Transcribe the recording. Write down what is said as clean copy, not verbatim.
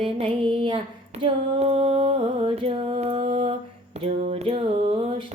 ನಯ್ಯ ಜೋ ಜೋ ಜೋ ಜೋ.